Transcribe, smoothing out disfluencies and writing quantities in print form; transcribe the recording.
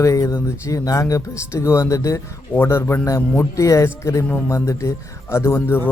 இருந்துச்சு. நாங்கள் ஃபஸ்ட்டுக்கு வந்துட்டு ஆர்டர் பண்ண முட்டி ஐஸ்கிரீமும் வந்துட்டு அது வந்து.